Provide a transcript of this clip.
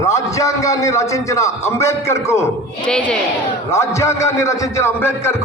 రాజ్యాంగాన్ని రచించిన అంబేద్కర్ కు జై జై. రాజ్యాంగాన్ని రచించిన అంబేద్కర్.